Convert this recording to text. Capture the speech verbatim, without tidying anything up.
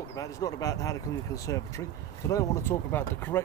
About is not about how to clean a conservatory. Today I want to talk about the correct